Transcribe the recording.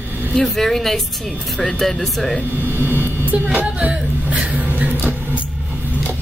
You have very nice teeth for a dinosaur. It's a rabbit.